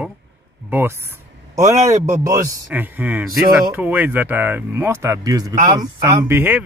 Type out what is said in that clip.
Boss. Honorable boss. These are two words that are most abused because some behavior.